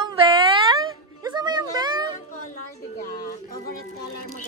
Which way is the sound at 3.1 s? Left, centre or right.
Left.